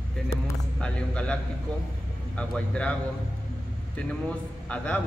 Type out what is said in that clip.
Tenemos a León Galáctico, a White Dragon, tenemos a Dabu.